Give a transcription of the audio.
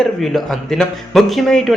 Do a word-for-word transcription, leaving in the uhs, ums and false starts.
ఇంటర్వ్యూలో అందిన ముఖ్యమైనటువంటి.